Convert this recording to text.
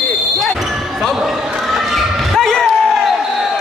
Tak jest!